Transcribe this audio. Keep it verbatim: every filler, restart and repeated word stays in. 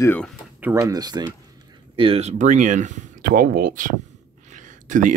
Do to run this thing is bring in twelve volts to the